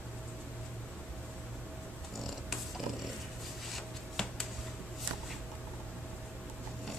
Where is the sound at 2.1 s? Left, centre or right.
Centre.